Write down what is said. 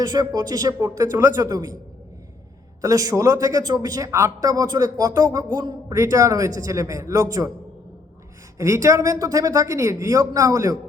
হয়ে 25-এ পড়তে চলেছো তুমি, তাহলে 16 থেকে 24-এ 8টা বছরে কত গুণ রিটায়ার হয়েছে ছেলে মেয়ে লোকজন। রিটায়ারমেন্ট তো থেমে থাকেনি নিয়োগ না হলেও।